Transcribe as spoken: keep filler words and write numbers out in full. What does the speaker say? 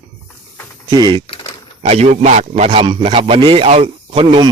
ที่ อายุมากมาทำนะครับ วันนี้เอาคนหนุ่ม